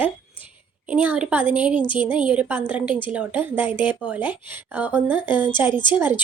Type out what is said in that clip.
ഇനി ആ ഒരു 17 ഇഞ്ചിൽ നിന്ന് ഈ ഒരു 12 ഇഞ്ചിലോട്ട് ഇതേപോലെ ഒന്ന് ചരിച്ച് വരച്ചു.